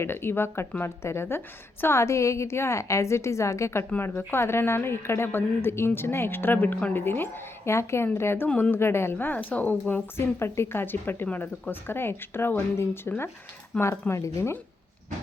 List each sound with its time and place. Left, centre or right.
0.0 s a woman's voice: left
3.9 s a woman's voice: left
8.4 s a woman's voice: centre
8.7 s speech: left
9.1 s a woman's voice: left
10.2 s a woman's voice: left
13.7 s a woman's voice: centre
14.1 s speech: left